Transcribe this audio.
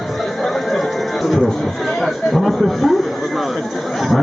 Proszę. A masz też tu?